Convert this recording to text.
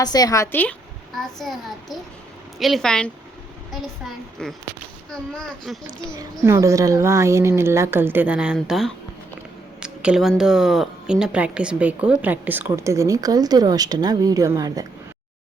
से हाथी. आ से हाथी. ಎಲಿಫೆಂಟ್. ಎಲಿಫೆಂಟ್. ಅಮ್ಮ, ಇದು. ನೋಡಿದ್ರಲ್ವಾ ಏನೇನೆಲ್ಲ ಕಲ್ತಿದ್ದಾನೆ ಅಂತ. ಕೆಲವೊಂದು ಇನ್ನೂ ಪ್ರಾಕ್ಟೀಸ್ ಬೇಕು, ಪ್ರಾಕ್ಟೀಸ್ ಕೊಡ್ತಿದ್ದೀನಿ. ಕಲ್ತಿರೋ ಅಷ್ಟನ್ನು ವೀಡಿಯೋ ಮಾಡಿದೆ.